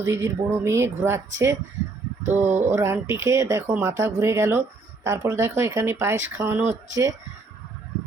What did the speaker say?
দিদির বড় মেয়ে ঘোরাচ্ছে, তো ওর আন্টিকে দেখো মাথা ঘুরে গেল। তারপর দেখো এখানে পায়েস খাওয়ানো হচ্ছে।